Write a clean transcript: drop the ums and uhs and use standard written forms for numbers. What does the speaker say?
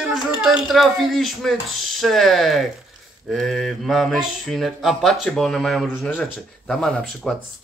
Rzutem trafiliśmy trzech. Mamy świnek. A patrzcie, bo one mają różne rzeczy. Ta ma na przykład.